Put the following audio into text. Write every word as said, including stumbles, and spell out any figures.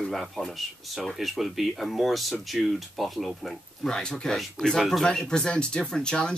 Wrap on it, so it will be a more subdued bottle opening. Right, okay. Does that But we will do it. prevent, present different challenges?